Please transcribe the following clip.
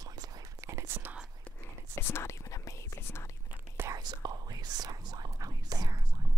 And it's not even a maybe. There is always someone out there.